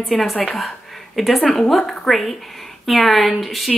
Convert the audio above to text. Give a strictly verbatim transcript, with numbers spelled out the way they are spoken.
And I was like, oh, it doesn't look great. And she